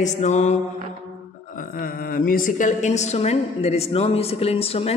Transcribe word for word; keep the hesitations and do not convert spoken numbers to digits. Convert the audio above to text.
Is no uh, musical instrument. There is no musical instrument.